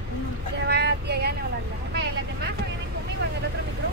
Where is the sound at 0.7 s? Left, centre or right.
Right.